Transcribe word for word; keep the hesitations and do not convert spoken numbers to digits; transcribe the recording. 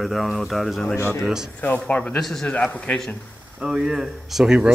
Right there, I don't know what that is, and they got this. It fell apart, but this is his application. Oh yeah. So he wrote.